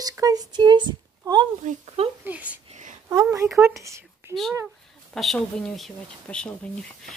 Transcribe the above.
Здесь. Oh my goodness. Oh my goodness, you're beautiful. Пошел вынюхивать, пошел вынюхивать.